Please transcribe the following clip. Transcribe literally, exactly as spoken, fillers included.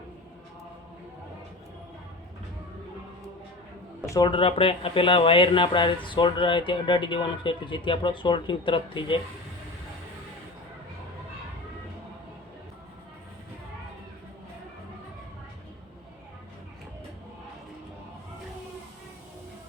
Shoulder આપણે આ પેલા વાયરને આપણે આ રીતે શોલ્ડર આ રીતે અડાડી દેવાનું છે, એટલે જેથી આપણો સોલ્ડરિંગ તરત થઈ જાય.